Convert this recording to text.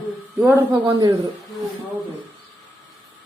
7 ರೂಪಾಯಿಗೆ ಒಂದು ಹೇಳಿದ್ರು. ಹೌದು.